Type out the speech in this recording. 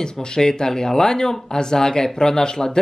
Smo šetali Alanjom, a Zaga je pronašla.